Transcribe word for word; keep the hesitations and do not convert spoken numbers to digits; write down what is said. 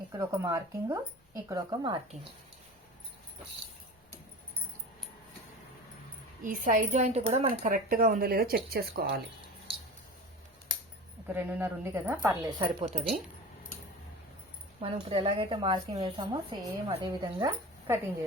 ఇక్కడ ఒక మార్కింగ్, ఇక్కడ ఒక మార్కింగ్. ఈ సైడ్ జాయింట్ కూడా మనం కరెక్ట్గా ఉందో లేదో చెక్ చేసుకోవాలి. ఇక్కడ రెండున్నర ఉంది కదా, పర్లేదు, సరిపోతుంది. మనం ఇప్పుడు ఎలాగైతే మార్కింగ్ వేసామో సేమ్ అదే విధంగా కటింగ్.